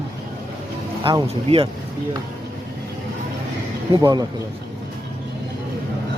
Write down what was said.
આ શું છે? બિયર? બિયર. શું ભાવ લખેલો છે?